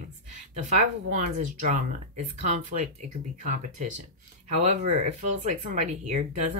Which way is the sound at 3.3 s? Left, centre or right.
Right.